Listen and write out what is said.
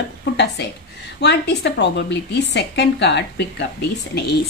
Put aside. What is the probability second card pick up is an ace?